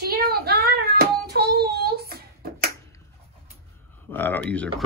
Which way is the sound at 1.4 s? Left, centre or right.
Right.